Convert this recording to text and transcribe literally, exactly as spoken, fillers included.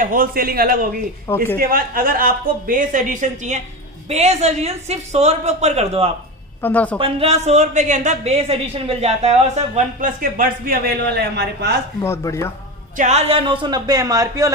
Wholesaling अलग होगी। Okay. इसके बाद अगर आपको बेस एडिशन चाहिए, बेस एडिशन सिर्फ सौ रुपए ऊपर कर दो आप, पंद्रह सौ। पंद्रह सौ रुपए के अंदर बेस एडिशन मिल जाता है। और sir one plus के बड्स भी अवेलेबल है हमारे पास। बहुत बढ़िया। चार हजार नौ सौ नब्बे M R P और।